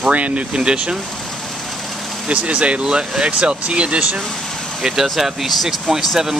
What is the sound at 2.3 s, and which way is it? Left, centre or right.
Speech, right.